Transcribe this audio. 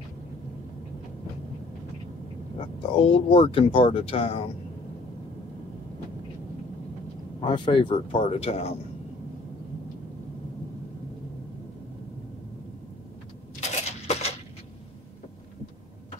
Got the old working part of town. My favorite part of town.